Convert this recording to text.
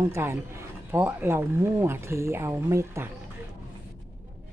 การ เพราะเรามั่วเทเอาไม่ตัก